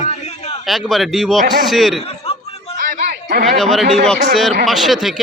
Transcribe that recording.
একবারে ডি বক্সের পাশে থেকে।